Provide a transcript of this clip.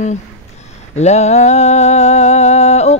لا.